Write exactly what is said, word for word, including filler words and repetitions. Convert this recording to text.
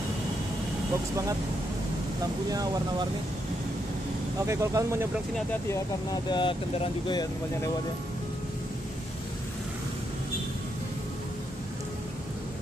Bagus banget. Lampunya warna-warni. Oke, kalau kalian mau nyebrang sini hati-hati ya, karena ada kendaraan juga ya teman-teman yang lewat ya.